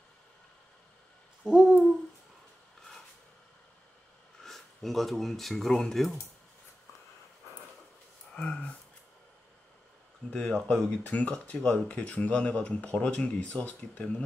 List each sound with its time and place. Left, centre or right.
1.4 s hoot: centre
4.4 s speech: centre
8.4 s a sound: centre
10.3 s speech: centre